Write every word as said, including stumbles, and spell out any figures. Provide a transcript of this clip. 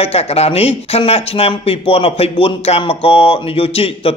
កក្កដានេះ ខណៈឆ្នាំពីរពាន់ម្ភៃបួន កម្មករនិយោជិត។